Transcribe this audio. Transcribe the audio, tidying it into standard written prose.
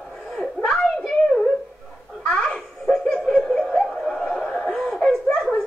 Mind you, that was